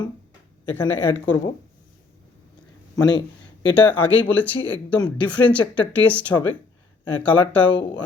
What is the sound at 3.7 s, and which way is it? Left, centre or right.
Speech, centre.